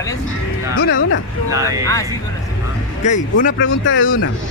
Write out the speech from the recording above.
Duna, Duna. La de... Ah, sí, Duna, sí. Ok, una pregunta de Duna.